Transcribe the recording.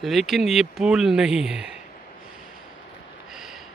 लेकिन ये पुल नहीं है।